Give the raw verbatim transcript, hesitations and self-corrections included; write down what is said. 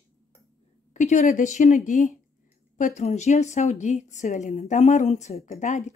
Câte o rădăcină de pătrunjel sau de țălină, dar mărunțică, da? Adică